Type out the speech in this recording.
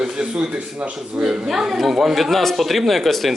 З'ясуйте всі наші звернення. Я не Ну, вам від нас потрібна якась